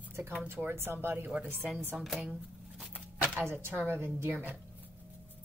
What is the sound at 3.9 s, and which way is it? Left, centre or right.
Speech, right.